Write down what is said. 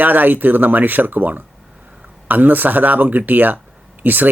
ഇല്ലാതായി തീർന്ന മനുഷ്യർക്കുമാണ്. അന്ന് സഹതാപം കിട്ടിയ.